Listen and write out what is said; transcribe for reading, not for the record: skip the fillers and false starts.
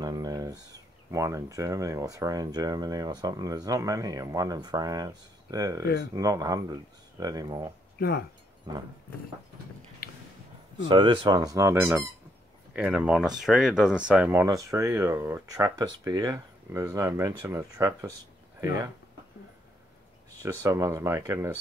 And there's one in Germany or three in Germany or something. There's not many, and one in France. Yeah, there's not hundreds anymore. No. No. So this one's not in a monastery. It doesn't say monastery or Trappist beer. There's no mention of Trappist here. No. It's just someone's making this.